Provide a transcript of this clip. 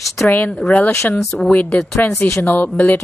Strained relations with the transitional military.